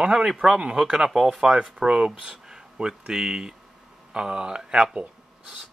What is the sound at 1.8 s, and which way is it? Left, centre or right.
Speech, right.